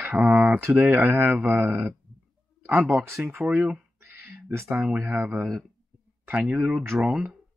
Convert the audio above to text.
Today I have an unboxing for you. This time we have a tiny little drone.